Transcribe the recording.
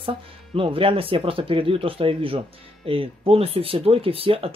Но в реальности я просто передаю то, что я вижу. Полностью все дольки, все